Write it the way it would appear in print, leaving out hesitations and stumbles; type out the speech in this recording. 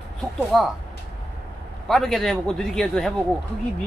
속도가 빠르게도 해보고 느리게도 해보고 흙이.